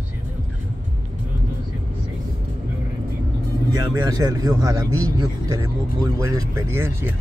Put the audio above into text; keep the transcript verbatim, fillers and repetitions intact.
Llame a Sergio Jaramillo, tenemos muy buena experiencia.